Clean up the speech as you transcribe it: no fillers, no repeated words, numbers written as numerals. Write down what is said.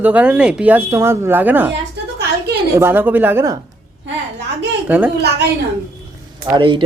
দোকানে নেই পেঁয়াজ তোমার লাগে না? পেঁয়াজটা তো কালকে এনেছি। এই বাঁধাকপি লাগে না? হ্যাঁ লাগে, কিন্তু লাগাই না আমি। আর এইটা।